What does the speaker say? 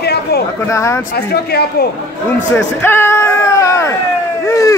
Hapo. Ako na hand speed. Asitoke hapo. Umsesi. Eh!